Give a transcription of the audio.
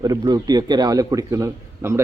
ഒരു blue tea ഒക്കെ രാവിലെ കുടിക്കുന്നത് നമ്മുടെ